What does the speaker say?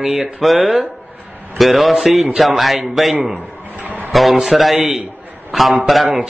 ងារធ្វើ វារកស៊ីចិញ្ចឹមឯងវិញ កូនស្រីខំប្រឹង។